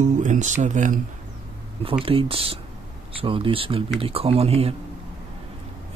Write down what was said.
2 and 7 voltage. So this will be the common here.